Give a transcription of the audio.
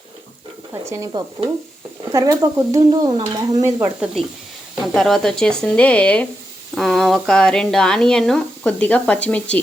పచ్చని పప్పు, కరివేపాకు వద్దుండు, నా మొహం మీద పడుతుంది. తర్వాత వచ్చేసిందే ఒక 2 ఆనియన్, కొద్దిగా పచ్చిమిర్చి.